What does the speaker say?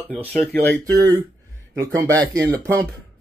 It'll circulate through. It'll come back in the pump.